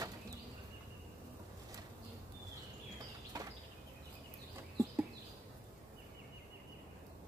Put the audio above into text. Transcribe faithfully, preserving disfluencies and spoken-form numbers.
(no speech)